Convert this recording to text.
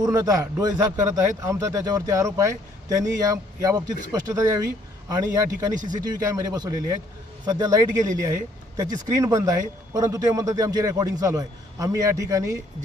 पूर्णतः डोळेझाक करत आहेत. आमचा त्याच्यावरती आरोप आहे. त्यांनी याबाबतीत स्पष्टता द्यावी आणि या ठिकाणी CCTV कॅमेरे बसवलेले आहेत. सध्या लाईट गेलेली आहे, त्याची स्क्रीन बंद आहे, परंतु ते म्हणतात ते आमची रेकॉर्डिंग चालू आहे. आम्ही या ठिकाणी.